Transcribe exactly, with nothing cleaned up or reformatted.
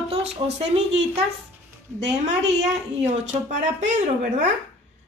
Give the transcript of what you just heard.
O semillitas de María y ocho para Pedro, ¿verdad?